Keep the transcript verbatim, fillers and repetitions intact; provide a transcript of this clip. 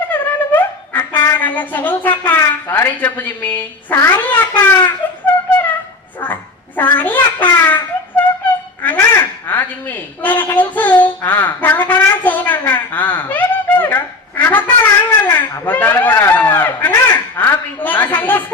అక్క, నన్ను క్షమించక్క. సారీ చెప్పు జిమ్మి. సారీ అక్క, సారీ అక్క. అన్నా. ఆ జిమ్మి. నేను ఇక్కడి నుంచి ఆ. దొంగతనాలు చేయనన్నా. ఆ, ఇంకా? అబద్ధాలు ఆడనన్నా. అబద్ధాలు కూడా ఆడవా? అన్నా. నేను ఆ పింక్ ఆ, జిమ్మి. సండే.